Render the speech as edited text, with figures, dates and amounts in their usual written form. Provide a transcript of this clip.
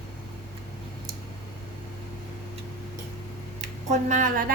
คนมาแล้ว